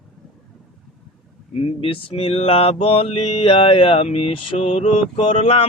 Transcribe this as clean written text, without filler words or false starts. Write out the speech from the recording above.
বিসমিল্লাহ বলিয়া আমি শুরু করলাম।